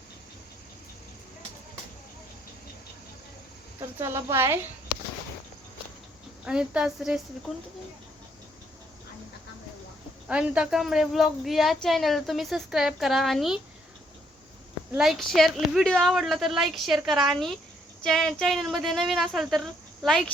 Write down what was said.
तर चला, बाय. आणि तास रेसिपी कोणती? अनिता कांबळे व्लॉग या चॅनलला तुम्ही सबस्क्राईब करा आणि like, share. Video आवडला तर लाईक, शेअर करा आणि चॅनलमध्ये नवीन असाल तर लाईक.